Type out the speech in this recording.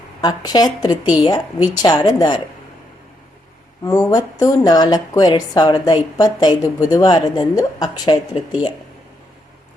Akshaya Tritiya ವಿಚಾರಧಾರೆ. 30-4-2025 ಬುಧವಾರದಂದು Akshaya Tritiya.